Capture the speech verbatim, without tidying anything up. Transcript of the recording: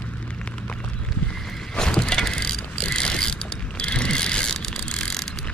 (no speech)